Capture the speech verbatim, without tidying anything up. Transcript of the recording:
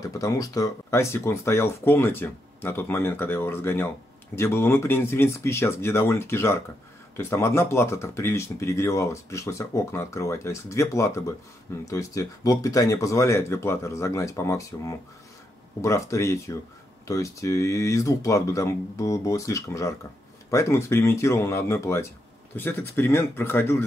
Потому что ASIC, он стоял в комнате на тот момент, когда я его разгонял, где было, ну, в принципе, и сейчас, где довольно-таки жарко. То есть там одна плата так прилично перегревалась, пришлось окна открывать. А если две платы бы, то есть блок питания позволяет две платы разогнать по максимуму, убрав третью. То есть из двух плат бы там было бы слишком жарко. Поэтому экспериментировал на одной плате. То есть этот эксперимент проходил для